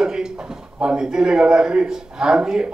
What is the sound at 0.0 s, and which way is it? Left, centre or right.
Drawer open or close, centre.